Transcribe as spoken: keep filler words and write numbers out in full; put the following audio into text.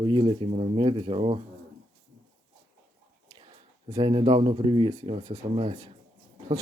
Поїли, ти мене вмитися, о. Це я недавно привіз, і оце самець.